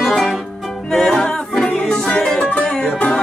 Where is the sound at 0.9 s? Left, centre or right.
Centre.